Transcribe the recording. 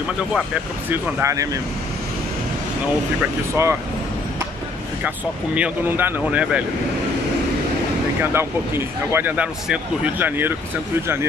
Mas eu vou a pé porque eu preciso andar, né, mesmo? Senão eu fico aqui só... Ficar só comendo não dá não, né, velho? Tem que andar um pouquinho. Eu gosto de andar no centro do Rio de Janeiro, que o centro do Rio de Janeiro.